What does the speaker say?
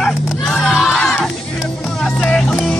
If you're here for Lunar, I say ooh.